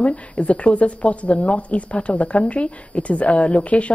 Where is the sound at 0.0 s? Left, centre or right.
Left.